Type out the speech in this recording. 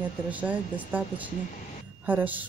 Отражает достаточно хорошо.